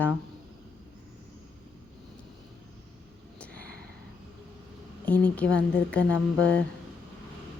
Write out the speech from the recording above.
இன்னைக்கு வந்திருக்க நம்பர்.